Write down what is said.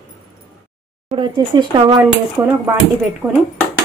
ఇప్పుడు వచ్చేసి stove on చేసుకొని ఒక బాండీ పెట్టుకొని.